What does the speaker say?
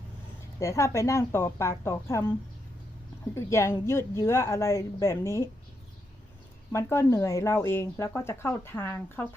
แต่ถ้าไปนั่งต่อปากต่อคำอย่างยืดเยื้ออะไรแบบนี้ มันก็เหนื่อยเราเองแล้วก็จะเข้าทางเข้า